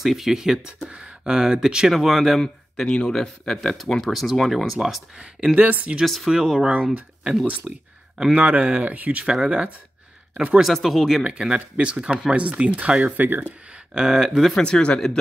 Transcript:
If you hit the chin of one of them, then you know that one person's won, the one's lost. In this, you just flail around endlessly. I'm not a huge fan of that. And of course, that's the whole gimmick, and that basically compromises the entire figure. The difference here is that it